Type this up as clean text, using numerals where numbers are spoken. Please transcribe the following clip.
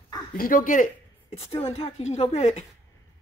You can go get it. It's still intact. You can go get it.